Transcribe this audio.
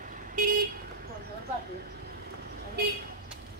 ফজর বাদে।